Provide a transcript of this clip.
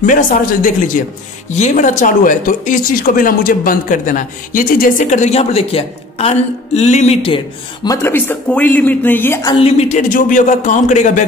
मेरा सारा चीज देख लीजिए, ये मेरा चालू है, तो इस चीज को भी ना मुझे बंद कर देना है। ये चीज जैसे कर दो, यहाँ पर देखिए अनलिमिटेड, मतलब इसका कोई लिमिट नहीं, ये अनलिमिटेड जो भी होगा काम करेगा।